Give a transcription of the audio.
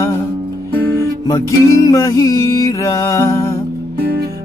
Maging mahirap.